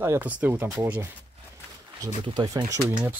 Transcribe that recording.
A ja to z tyłu tam położę, żeby tutaj feng shui nie psuć.